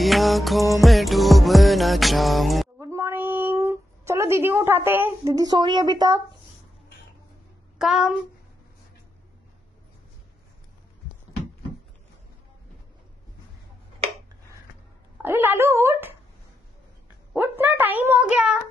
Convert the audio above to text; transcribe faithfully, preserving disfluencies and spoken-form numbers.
आंखों में डूबना चाहूं। Good morning. चलो दीदी को उठाते हैं, दीदी सो रही है अभी तक। काम। अरे लालू उठ उठ ना, टाइम हो गया।